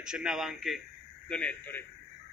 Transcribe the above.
Accennava anche Don Ettore.